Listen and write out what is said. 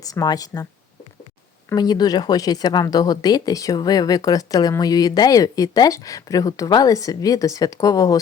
Смачно. Мені дуже хочеться вам догодити, щоб ви використали мою ідею і теж приготували собі до святкового.